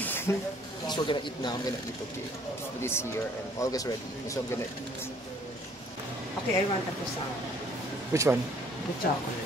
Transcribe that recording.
So we're gonna eat now. I'm gonna eat, okay. It is here and Olga's ready. So I'm gonna eat. Okay, I want a croissant. Which one? The chocolate.